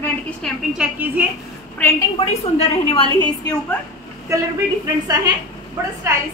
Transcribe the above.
Brand की stamping check कीजिए, printing बड़ी सुंदर रहने वाली है इसके ऊपर, कलर भी डिफरेंट सा है, बड़ा स्टाइलिश।